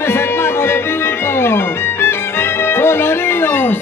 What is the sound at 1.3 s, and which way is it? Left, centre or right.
Music, left.